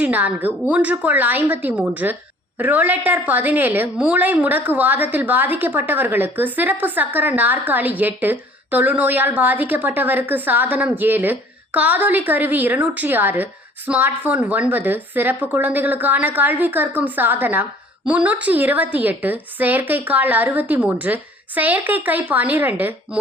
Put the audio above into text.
4, ஊன்றுகோல் 53, ரோலெட்டர் 17, மூளை முடக்குவாதத்தில் பாதிக்கப்பட்டவர்களுக்கு சிறப்பு சக்கர நாற்காலி 8, தொழுநோயால் பாதிக்கப்பட்டவருக்கு சாதனம் 7, காதொலி கருவி 206, ஸ்மார்ட் போன் 9, சிறப்பு குழந்தைகளுக்கான கல்வி கற்கும் சாதனம் 328, செயற்கை கால் 63, செயற்கை கை 12.